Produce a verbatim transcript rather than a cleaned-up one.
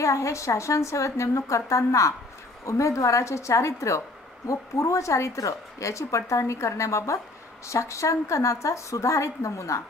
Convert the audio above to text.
आहे शासन सेवेत नेमणूक करताना उमेदवाराचे चारित्र्य व पूर्वचारित्र्य याची पडताळणी करण्याबाबत साक्षांकनाचा सुधारित नमुना.